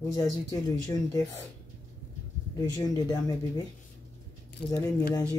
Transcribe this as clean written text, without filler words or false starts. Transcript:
Vous ajoutez le jaune d'œuf, le jaune dedans, mes bébés. Vous allez mélanger.